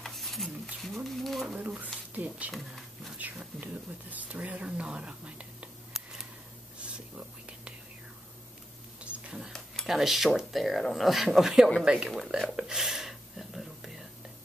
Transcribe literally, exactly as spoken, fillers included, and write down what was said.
Needs one more little stitch, and I'm not sure I can do it with this thread or not. I might have to see what we can do here. Just kind of kind of short there. I don't know if I'm gonna be able to make it with that one, that little bit.